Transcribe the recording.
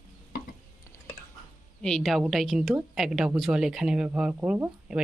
এই ডাবুটাই কিন্তু এক ডাবু জল এখানে ব্যবহার করব। এবার।